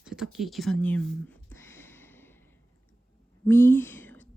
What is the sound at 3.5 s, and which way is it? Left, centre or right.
Speech, centre.